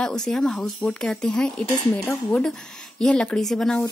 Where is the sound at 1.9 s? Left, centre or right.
Centre.